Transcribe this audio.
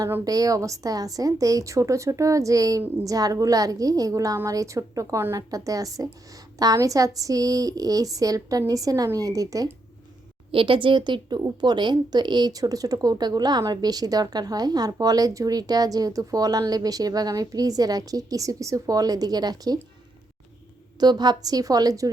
রুমটা এই অবস্থায় আছে। তো এই ছোট ছোট যে ঝাড়গুলো আর কি, এগুলো আমার এই ছোট্ট কর্নারটাতে আছে। তা আমি চাচ্ছি এই সেলফটা নিচে নামিয়ে দিতে। এটা যেহেতু একটু উপরে, তো এই ছোট ছোট কৌটাগুলো আমার বেশি দরকার হয়। আর ফলের ঝুড়িটা যেহেতু ফল আনলে বেশিরভাগ আমি ফ্রিজে রাখি, কিছু কিছু ফল এদিকে রাখি। তো ভাবছি ফলের ঝুড়ি।